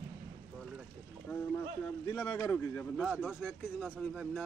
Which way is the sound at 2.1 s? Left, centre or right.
Centre.